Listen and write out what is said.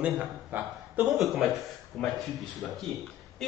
Errado, tá? Então vamos ver como é que fica isso daqui.